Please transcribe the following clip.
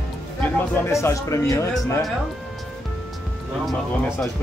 Ele mandou uma mensagem para mim antes, né? Ele mandou uma mensagem.